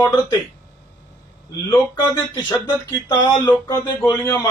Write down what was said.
بارڈر تے لوکاں تے تشدد کیتا، لوکاں تے گولیاں۔